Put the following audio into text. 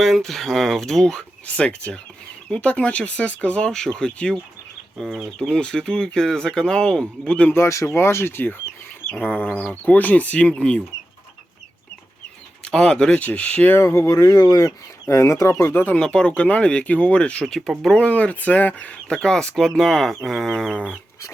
В двох секціях. Ну так, наче все сказав, що хотів. Тому слідкуйте за каналом, будемо далі важити їх кожні 7 днів. А, до речі, ще говорили, натрапив, да, там на пару каналів, які говорять, що типу бройлер — це така складна.